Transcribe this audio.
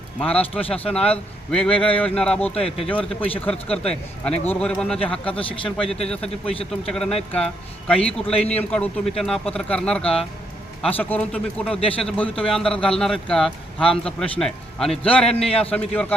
महाराष्ट्र शासन आज वेगवेगळ्या योजना राबवत आहे, त्याच्यावर ते पैसे खर्च करत आहे आणि गोरगरिबांना जे हक्काचं शिक्षण पाहिजे त्याच्यासाठी पैसे तुमच्याकडे नाहीत का? काही कुठलाही नियम काढून तुम्ही त्यांना अपात्र करणार का? असं करून तुम्ही कुठं देशाचं भवितव्य अंधारात घालणार आहेत का? हा आमचा प्रश्न आहे. आणि जर यांनी या समितीवर